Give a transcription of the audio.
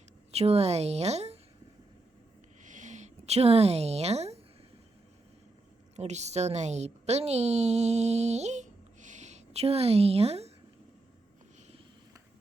좋아요? 좋아요? 우리 써나 이쁘니? 좋아요?